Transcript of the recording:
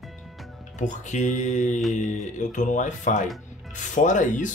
Porque eu tô no Wi-Fi. Fora isso,